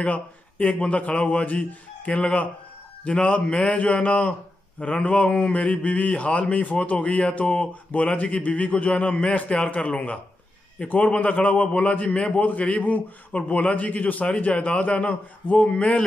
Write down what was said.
एक बंदा खड़ा हुआ जी, कहने लगा जनाब मैं जो है ना रंडवा हूँ, मेरी बीवी हाल में ही फौत हो गई है, तो भोला जी की बीवी को जो है ना मैं अख्तियार कर लूँगा। एक और बंदा खड़ा हुआ, बोला जी मैं बहुत गरीब हूँ और भोला जी की जो सारी जायदाद है ना वो मैं।